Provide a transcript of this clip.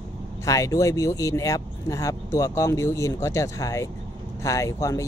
ถ่ายด้วย Built-in App นะครับ ตัวกล้อง Built-in ก็จะถ่ายความละ